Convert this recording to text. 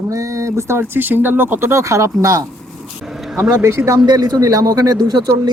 মানে বুঝতে পারছি সিংডাল্লো কতটাও খারাপ না। আমরা বেশি দাম দিয়ে লিচু নিলাম, ওখানে 240।